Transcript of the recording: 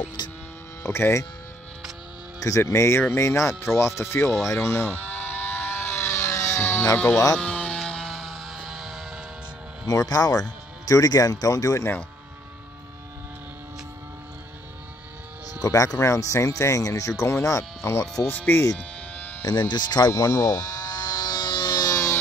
Okay? Because it may or it may not throw off the fuel. I don't know. So now go up. More power. Do it again. Don't do it now. So go back around, same thing. And as you're going up, I want full speed. And then just try one roll.